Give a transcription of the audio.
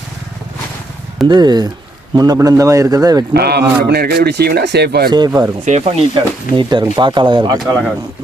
வந்து முன்ன பின்ன இந்த மாதிரி இருக்கிறத வெட்டினா முன்ன பின்ன இருக்கிறது இப்படி சீவினா சேஃபாக இருக்கும். சேஃபாக இருக்கும். சேஃபாக நீட்டாக இருக்கும். நீட்டாக இருக்கும், பார்க்க அழகாக இருக்கும். பார்க்க அழகாக இருக்கும்.